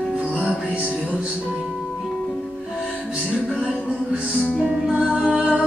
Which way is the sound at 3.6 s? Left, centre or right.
Centre.